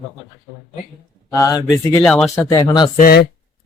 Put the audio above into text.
আর basically আমার সাথে এখন আছে।